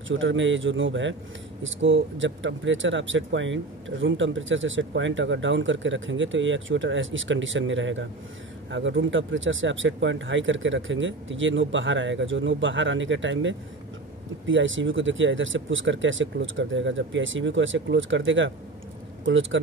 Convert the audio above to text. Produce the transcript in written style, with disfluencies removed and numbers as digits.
Actuator में ये जो नोब है, इसको जब टेम्परेचर आप set point, room temperature से सेट पॉइंट अगर डाउन करके रखेंगे तो ये एक्चुएटर इस कंडीशन में रहेगा। अगर रूम टेम्परेचर से आप set point high करके रखेंगे तो ये नोब बाहर आएगा। जो नोब बाहर आने के टाइम में PICB को देखिए इधर से पुश करके ऐसे क्लोज कर देगा। जब PICB को ऐसे क्लोज कर देगा, क्लोज कर।